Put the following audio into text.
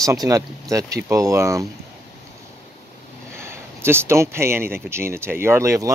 Something that people just don't pay anything for Jean Nate. Yardley of